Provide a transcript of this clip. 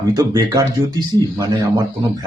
আমি তো বেকার জ্যোতিষী, মানে আমার কোনো।